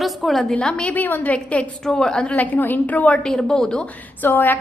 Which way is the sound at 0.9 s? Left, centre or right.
Left.